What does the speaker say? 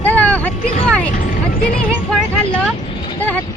तर हत्ती जो आहे, हत्तीने हे फळ खाल्लं तर हत्ती.